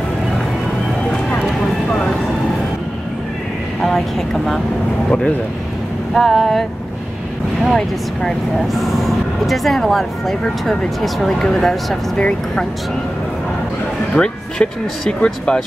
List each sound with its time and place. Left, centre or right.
3.8 s vehicle: centre
6.1 s speech: centre
7.6 s speech: centre
12.2 s speech: centre
14.1 s speech: centre